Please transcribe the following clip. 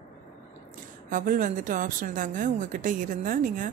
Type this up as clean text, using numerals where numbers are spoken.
அவல் வந்துட்டு ஆப்ஷனல் தாங்க. உங்ககிட்ட இருந்தால் நீங்கள்.